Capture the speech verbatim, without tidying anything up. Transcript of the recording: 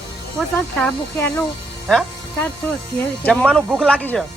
પોતા તાબુ કેલું. હે? તાર તો ઘેર. જમવાનું ભૂખ લાગી છે.